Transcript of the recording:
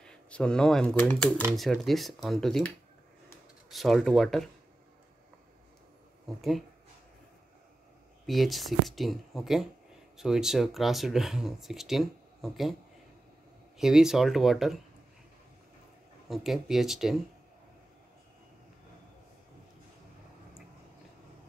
So now I am going to insert this onto the salt water. Okay, pH 16. Okay, so it's crossed 16. Okay, heavy salt water. Okay, pH 10.